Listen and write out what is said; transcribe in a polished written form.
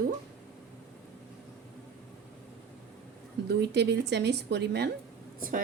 2 table চামচ পরিমাণ।